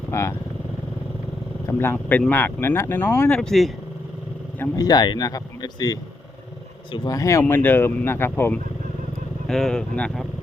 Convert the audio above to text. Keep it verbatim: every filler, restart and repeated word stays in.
อ่า กำลังเป็นมากนะนะน้อยๆนะ FC ยังไม่ใหญ่นะครับผม FC สุภาแห้วเหมือนเดิมนะครับผม เออนะครับ